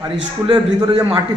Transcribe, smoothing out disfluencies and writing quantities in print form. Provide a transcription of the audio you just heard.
আর স্কুলের ভিতরে যে মাটি।